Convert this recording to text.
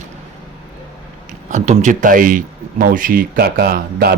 आणि तुमची ताई, मावशी, काका, दादा.